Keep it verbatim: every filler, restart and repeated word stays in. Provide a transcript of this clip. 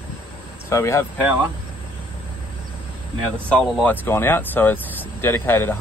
So we have power. Now the solar light's gone out, so it's dedicated.